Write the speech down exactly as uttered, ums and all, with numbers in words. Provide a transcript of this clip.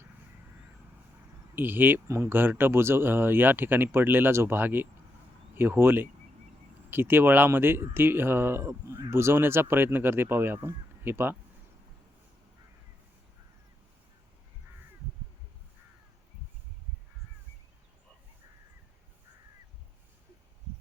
हे मग घरटं बुजव या ठिकाणी पडलेला जो भाग आहे, हे होल आहे, किती वेळामध्ये ती बुजवण्याचा प्रयत्न करते पाहूया आपण. हे पहा.